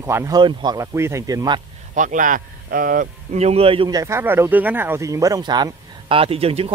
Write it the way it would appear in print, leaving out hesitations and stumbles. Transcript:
Khoán hơn, hoặc là quy thành tiền mặt, hoặc là nhiều người dùng giải pháp là đầu tư ngắn hạn vào thị trường bất động sản, thị trường chứng khoán.